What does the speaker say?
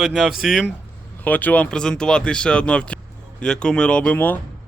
Дня всім! Хочу вам презентувати ще одну автівку, яку ми робимо.